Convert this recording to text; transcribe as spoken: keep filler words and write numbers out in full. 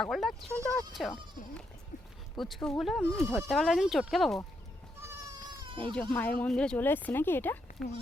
ছাগল ডাকছে শুনতে পাচ্ছ? পুচকুগুলো ধরতে পারলে একদিন চটকে দেবো। এই যে মায়ের মন্দিরে চলে এসেছি নাকি এটা?